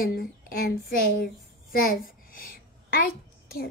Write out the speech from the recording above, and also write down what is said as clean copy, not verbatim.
And says, I can.